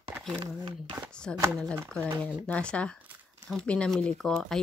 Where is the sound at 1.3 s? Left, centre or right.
Centre.